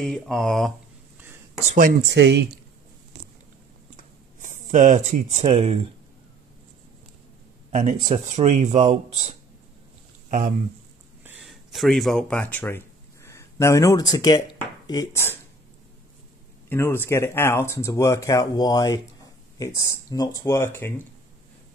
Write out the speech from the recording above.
CR2032, and it's a 3 volt battery. Now, in order to get it out and to work out why it's not working,